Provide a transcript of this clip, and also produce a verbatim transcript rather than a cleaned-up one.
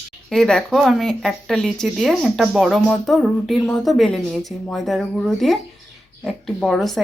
এই দেখো, আমি একটা লিচি দিয়ে একটা বড় মতো রুটির মতো বেলে নিয়েছি ময়দার গুঁড়ো দিয়ে একটি বড় সাইজ।